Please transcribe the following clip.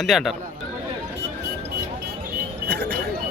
అంతే అంటారు.